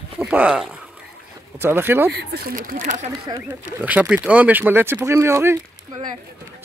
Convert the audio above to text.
הופה. רוצה להכיל עוד? זה חמוד כל כך, אני חייבת. ועכשיו פתאום יש מלא ציפורים, ליאורי? מלא.